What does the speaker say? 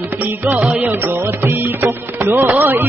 गयो गति को।